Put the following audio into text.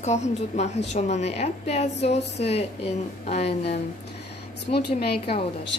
Kochen tut, mache ich schon mal eine Erdbeersoße in einem Smoothie Maker oder.